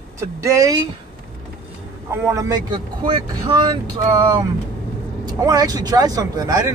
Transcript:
Today, I want to make a quick hunt. I want to actually try something. I didn't.